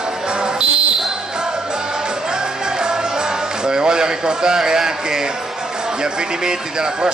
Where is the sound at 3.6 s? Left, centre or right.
Right.